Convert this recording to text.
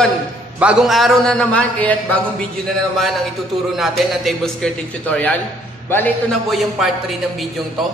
Bagong araw na naman, kaya't bagong video na naman ang ituturo natin ng table skirting tutorial. Bali, ito na po yung part 3 ng video to.